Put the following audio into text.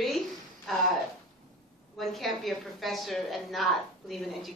One can't be a professor and not believe in education.